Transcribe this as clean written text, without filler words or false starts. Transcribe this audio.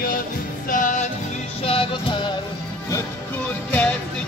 Az utcán újságot árul, 5-kor kezd.